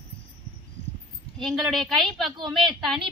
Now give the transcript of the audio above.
எங்களுடைய கை பக்குவமே தனி.